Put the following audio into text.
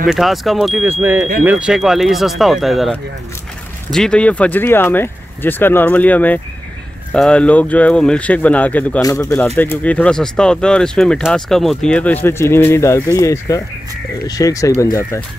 मिठास कम होती है तो इसमें मिल्क शेक वाले ये सस्ता होता है ज़रा। जी तो ये फजरी आम है जिसका नॉर्मली हमें लोग जो है वो मिल्क शेक बना के दुकानों पे पिलाते हैं, क्योंकि ये थोड़ा सस्ता होता है और इसमें मिठास कम होती है, तो इसमें चीनी वीनी डाल के ये इसका शेक सही बन जाता है।